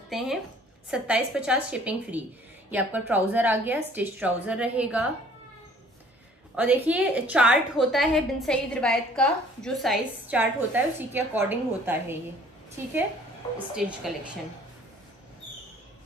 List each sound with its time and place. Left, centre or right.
0.1 s a woman's voice: centre
6.5 s a woman's voice: centre
13.7 s a woman's voice: centre